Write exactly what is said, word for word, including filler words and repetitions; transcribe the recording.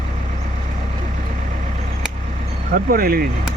కర్పూరం వెలిగింది.